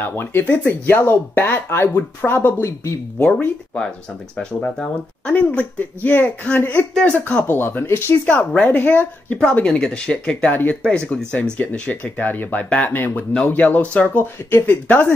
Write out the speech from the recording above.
That one. If it's a yellow bat, I would probably be worried. Why, is there something special about that one? I mean, like, yeah, kind of. There's a couple of them. If she's got red hair, you're probably gonna get the shit kicked out of you. It's basically the same as getting the shit kicked out of you by Batman with no yellow circle. If it doesn't